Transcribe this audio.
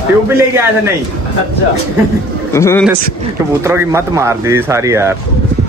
Tube भी लेके आया था? नहीं। अच्छा। उन्होंने कबूतरों की मत मार दी सारी यार।